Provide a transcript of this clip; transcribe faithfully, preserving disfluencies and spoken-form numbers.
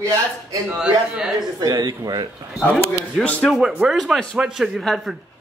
We asked and we asked for forgiveness later. Yeah, you can wear it. I will get You're still wear- Where's my sweatshirt you've had for